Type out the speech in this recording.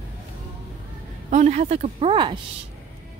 Oh, and it has like a brush.